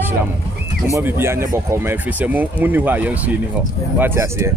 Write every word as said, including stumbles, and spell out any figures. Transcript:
Hyira mo. Momma biribiara nyɛ bɔkɔɔ ma, ɛfiri sɛ mo monni hɔ a, yɛn nso yɛnni hɔ. Wate aseɛ?